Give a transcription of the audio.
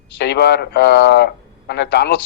সেইবার মানে দান।